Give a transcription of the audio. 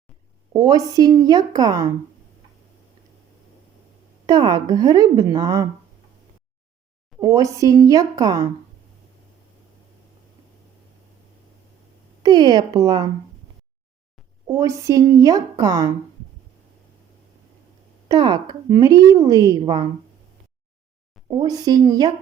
Осінь яка? Так, грибна. Осінь яка? Тепла. Осінь яка? Так, мрійлива. Осінь яка?